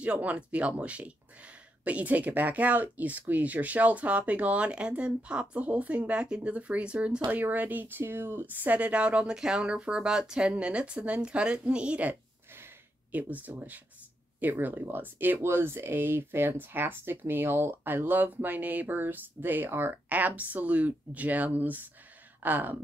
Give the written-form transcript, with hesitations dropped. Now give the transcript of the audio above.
You don't want it to be all mushy. But you take it back out, you squeeze your shell topping on, and then pop the whole thing back into the freezer until you're ready to set it out on the counter for about 10 minutes and then cut it and eat it. It was delicious. It really was. It was a fantastic meal. I love my neighbors. They are absolute gems.